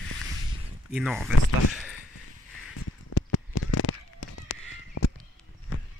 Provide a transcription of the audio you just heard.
I Navestad.